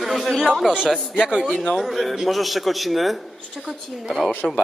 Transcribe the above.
Poproszę, jaką inną? Może Szczekociny? Szczekociny. Proszę.